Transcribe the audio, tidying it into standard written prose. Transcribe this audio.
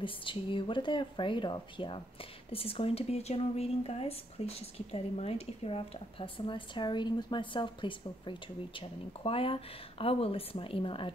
This to you. What are they afraid of here? This is going to be a general reading, guys. Please just keep that in mind. If you're after a personalized tarot reading with myself, please feel free to reach out and inquire. I will list my email address.